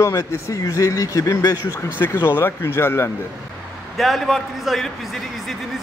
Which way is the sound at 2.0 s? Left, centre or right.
Left.